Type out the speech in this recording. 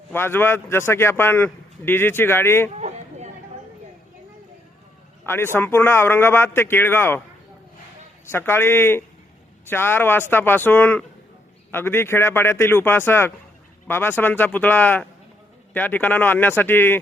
वाजवत, जसं की आपण डीजेची गाडी आणि संपूर्ण औरंगाबाद ते केडगाव सकाळी 4 वाजतापासून अगदी खेड्यापाड्यातील उपासक बाबासाहेबांचा पुतळा त्या ठिकाणावर आणण्यासाठी.